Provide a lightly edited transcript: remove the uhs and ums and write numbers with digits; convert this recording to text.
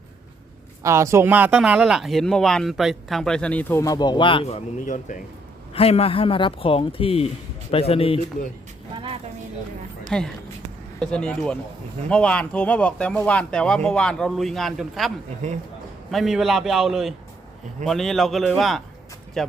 ส่งมาตั้งนานแล้วล่ะ เห็นเมื่อวานไปทางไปรษณีย์โทรมาบอกว่า มุมนี้ดีกว่ามุมนี้ย้อนแสง ให้มารับของที่ไปรษณีย์ ตึ๊บเลย มาหน้าไปเมรีนะ ให้ไปรษณีย์ด่วน เมื่อวานโทรมาบอกแต่เมื่อวานแต่ว่าเมื่อวานเราลุยงานจนค่ำ อือฮึ ไม่มีเวลาไปเอาเลย วันนี้เราก็เลยว่าจะ